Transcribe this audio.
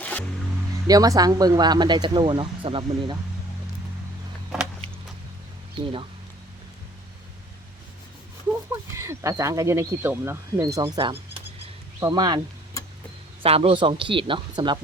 เดี๋ยวมาสังเบิ่งว่ามันได้จักโลเนาะสำหรับมื้อนี้เนาะ นี่เนาะ ตาสังก็อยู่ในขี้ตมเนาะ หนึ่ง สอง สาม ประมาณ 3 โล 2 ขีดเนาะสำหรับ